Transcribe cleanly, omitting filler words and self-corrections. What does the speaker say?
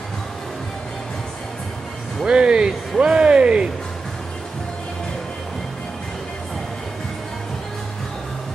Sweet, sweet.